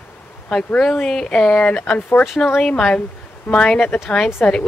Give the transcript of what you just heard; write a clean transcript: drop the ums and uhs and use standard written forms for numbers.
Like, really? And unfortunately, my mind at the time said it